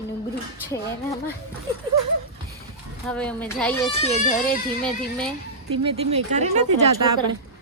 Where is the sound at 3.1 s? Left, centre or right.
Centre; by 4.4 s left.